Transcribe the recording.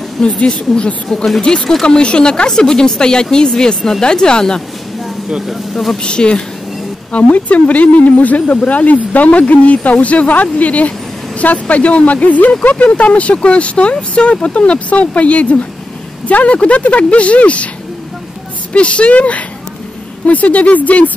Но здесь ужас, сколько людей. Сколько мы еще на кассе будем стоять, неизвестно, да, Диана? Да. Вообще. А мы тем временем уже добрались до Магнита, уже в Адлере. Сейчас пойдем в магазин, купим там еще кое-что, и все, и потом на Псоу поедем. Диана, куда ты так бежишь? Спешим. Мы сегодня весь день